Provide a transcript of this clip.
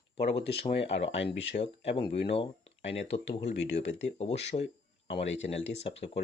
পরবর্তী সময়ে আরও আইন বিষয়ক এবং বিভিন্ন আইনের তথ্যবহুল ভিডিও পেতে অবশ্যই আমার এই চ্যানেলটি সাবস্ক্রাইব করে।